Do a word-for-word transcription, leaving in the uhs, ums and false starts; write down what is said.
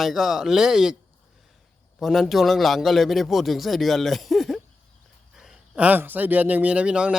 ก็เละอีก เพราะนั้นช่วงหลังๆก็เลยไม่ได้พูดถึงไส้เดือนเลย อ่ะไส้เดือนยังมีนะพี่น้องนะ